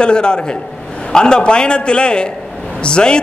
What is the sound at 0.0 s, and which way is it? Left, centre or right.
A man's voice, left.